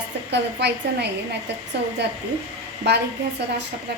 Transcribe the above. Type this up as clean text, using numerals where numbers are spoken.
जास्त करपायचं नाही आहे, नाहीतर चव जाते. बारीक गॅसवर अशा प्रकारे.